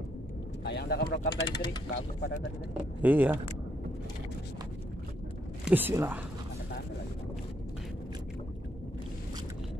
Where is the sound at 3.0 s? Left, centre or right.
Centre.